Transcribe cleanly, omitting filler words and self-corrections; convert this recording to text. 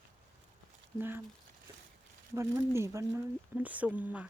งาม มันนี่มันซุ่มมาก